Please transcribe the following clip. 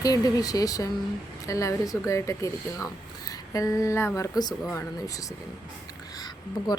എന്തൊക്കെയുണ്ട് വിശേഷം? എല്ലാവരും സുഖമായിട്ടൊക്കെ ഇരിക്കുന്നോ? എല്ലാവർക്കും സുഖമാണെന്ന് വിശ്വസിക്കുന്നു. അപ്പം.